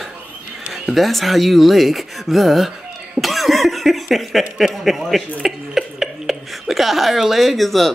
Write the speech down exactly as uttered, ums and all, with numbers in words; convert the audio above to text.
That's how you lick the... I don't know why she always do that shit. Look how high her leg is up.